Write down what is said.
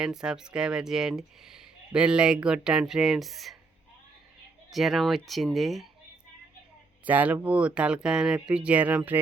Subscriber చేయండి, bell like కొట్టండి friends. జ్వరం వచ్చింది, జలుబు, తలకాయ నొప్పి, జ్వరం.